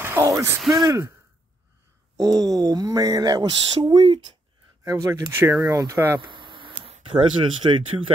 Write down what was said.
Oh, it's spinning. Oh, man, that was sweet. That was like the cherry on top. President's Day 2000.